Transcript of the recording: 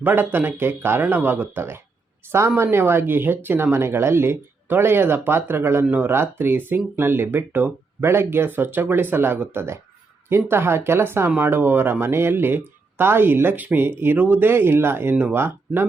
ಬಡತನಕ್ಕೆ ಕಾರಣವಾಗುತ್ತವೆ. ಸಾಮಾನ್ಯವಾಗಿ ಹೆಚ್ಚಿನ ಮನೆಗಳಲ್ಲಿ ತೊಳೆಯದ ಪಾತ್ರೆಗಳನ್ನು ರಾತ್ರಿ ಸಿಂಕ್ನಲ್ಲಿ ಬಿಟ್ಟು ಬೆಳಗ್ಗೆ ಸ್ವಚ್ಛಗೊಳಿಸಲಾಗುತ್ತದೆ. ಇಂತಹ ಕೆಲಸ ಮಾಡುವವರ ಮನೆಯಲ್ಲಿ ತಾಯಿ ಲಕ್ಷ್ಮಿ ಇರುವುದೇ ಇಲ್ಲ ಎನ್ನುವ.